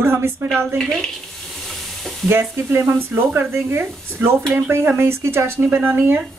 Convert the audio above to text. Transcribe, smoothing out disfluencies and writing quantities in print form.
हम इसमें डाल देंगे। गैस की फ्लेम हम स्लो कर देंगे। स्लो फ्लेम पे ही हमें इसकी चाशनी बनानी है।